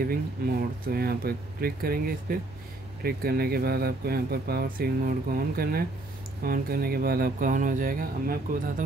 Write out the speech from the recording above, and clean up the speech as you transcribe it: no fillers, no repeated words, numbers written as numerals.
Saving mode, तो यहाँ पर क्लिक करेंगे। इस पर क्लिक करने के बाद आपको यहाँ पर power saving mode को ऑन करना है। ऑन करने के बाद आपका ऑन हो जाएगा। अब मैं आपको बताता हूँ।